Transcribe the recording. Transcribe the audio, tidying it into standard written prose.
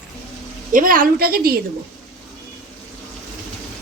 এবার আলুটাকে দিয়ে দেবো।